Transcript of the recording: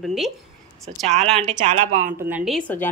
So చాలా అంటే చాలా బాగుంటుందండి. సో.